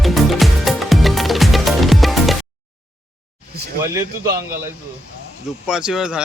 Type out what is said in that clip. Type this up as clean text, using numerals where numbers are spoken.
वले तू तो अंगाला. दुपारची वेळ झाली.